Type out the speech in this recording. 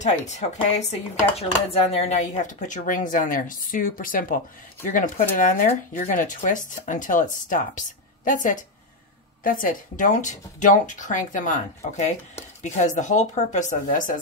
Tight, okay? So you've got your lids on there. Now you have to put your rings on there. Super simple. You're going to put it on there. You're going to twist until it stops. That's it. That's it. Don't crank them on, okay? Because the whole purpose of this, as